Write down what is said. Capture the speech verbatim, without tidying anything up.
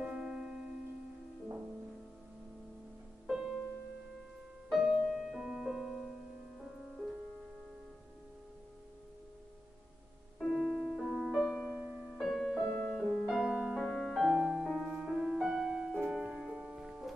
(no speech)